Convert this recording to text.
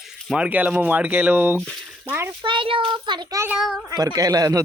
మామిడికాయలమ్మ, మామిడికాయలు. పరకాయలు, పరకాయలు. పరకాయలు.